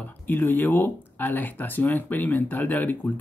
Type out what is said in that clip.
Y lo llevó a la Estación Experimental de Agricultura.